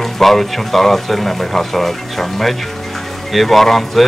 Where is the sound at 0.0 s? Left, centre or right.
Centre.